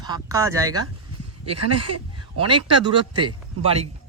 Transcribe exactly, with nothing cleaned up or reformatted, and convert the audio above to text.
ফাঁকা জায়গা, এখানে অনেকটা দূরত্বে বাড়ি।